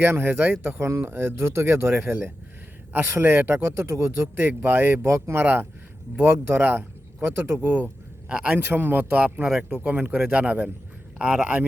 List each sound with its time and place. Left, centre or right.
0.0 s speech: right
4.4 s speech: right
5.0 s speech: right
5.4 s speech: right
8.3 s speech: centre
8.5 s speech: right
9.5 s speech: centre